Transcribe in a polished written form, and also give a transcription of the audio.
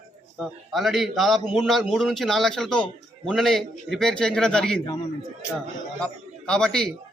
Already దాదాపు 3 నుంచి 4 లక్షలతో మొన్ననే రిపేర్ చేయించడం జరిగింది. కాబట్టి.